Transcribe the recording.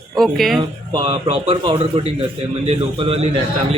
Proper powder coating असते, म्हणजे लोकलवाली नाही, चांगली.